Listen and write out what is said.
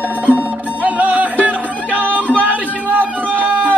والله يرحمك مبارك.